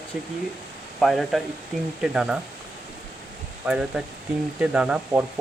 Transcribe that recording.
হচ্ছে কি পায়রাটার তিনটে ডানা, পায়রাটার তিনটে ডানা।